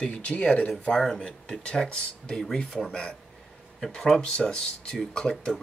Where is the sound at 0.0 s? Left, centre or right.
Left.